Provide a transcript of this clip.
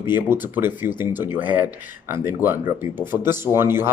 Be able to put a few things on your head and then go and drop it. But for this one, you have